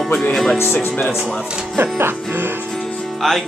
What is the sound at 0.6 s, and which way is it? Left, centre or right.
Speech, left.